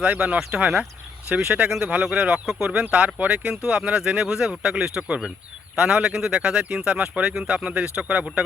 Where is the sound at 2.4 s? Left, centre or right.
Centre.